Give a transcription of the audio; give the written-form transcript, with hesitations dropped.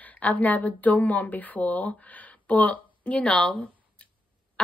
I've never done one before, but you know,